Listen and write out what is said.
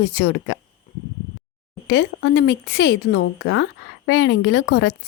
ഒഴിച്ച് കൊടുക്കുക. എന്നിട്ട് ഒന്ന് മിക്സ് ചെയ്ത് നോക്കുക. വേണമെങ്കിൽ കുറച്ച്.